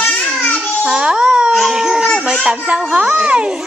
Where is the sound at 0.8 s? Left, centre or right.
Centre.